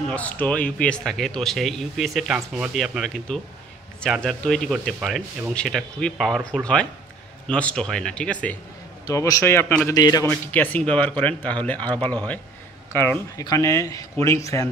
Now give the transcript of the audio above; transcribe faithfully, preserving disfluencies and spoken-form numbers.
নষ্ট ইউপিএস থাকে, তো সেই ইউপিএসের ট্রান্সফরমার দিয়ে আপনারা কিন্তু চার্জার তৈরি করতে পারেন এবং সেটা খুবই পাওয়ারফুল হয়, নষ্ট হয় না, ঠিক আছে। তো অবশ্যই আপনারা যদি এরকম একটি ক্যাসিং ব্যবহার করেন তাহলে আরও ভালো হয়, কারণ এখানে কুলিং ফ্যান।